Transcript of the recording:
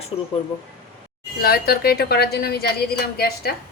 শুরু করব। লাউয়ের তরকারিটা করার জন্য আমি জ্বালিয়ে দিলাম গ্যাসটা।